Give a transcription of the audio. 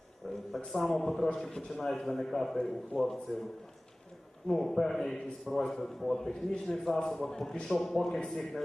Так само потрошки починають виникати у хлопців, ну, певні якісь просьби по технічних засобах. Поки що, поки всіх не